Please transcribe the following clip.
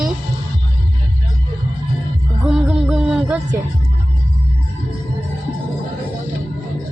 ঘুম ঘুম ঘুম ঘুম করছে।